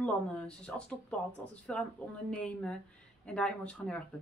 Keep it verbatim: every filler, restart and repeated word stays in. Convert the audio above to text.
Plannen. Ze is altijd op pad, altijd veel aan het ondernemen. En daarin wordt ze gewoon heel erg